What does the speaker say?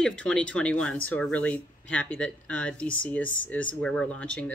Of 2021. So we're really happy that DC is where we're launching this.